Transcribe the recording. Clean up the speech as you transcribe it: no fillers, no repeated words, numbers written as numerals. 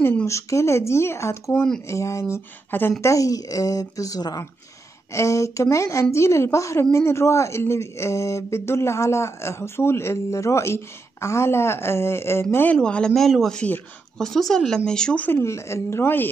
المشكلة دي هتكون يعني هتنتهي بسرعة. كمان قنديل البحر من الرؤى اللي بتدل على حصول الرائي على مال وعلى مال وفير، خصوصا لما يشوف الرائي.